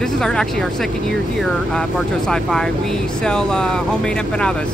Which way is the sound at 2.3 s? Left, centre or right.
Centre.